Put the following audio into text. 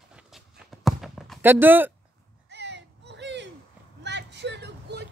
4-2. Mathieu le.